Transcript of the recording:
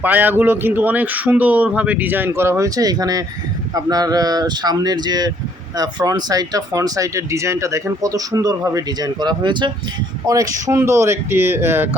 পায়াগুলো কিন্তু অনেক সুন্দরভাবে ডিজাইন করা হয়েছে। এখানে আপনার সামনের যে ফ্রন্ট সাইডের ডিজাইনটা দেখেন কত সুন্দরভাবে ডিজাইন করা হয়েছে। অনেক সুন্দর একটি।